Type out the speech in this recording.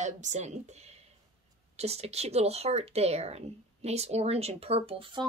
And just a cute little heart there, and nice orange and purple font.